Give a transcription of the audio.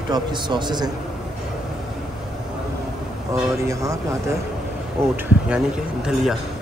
Top की sauces हैं और यहाँ पे आता है ओट यानी कि दलिया।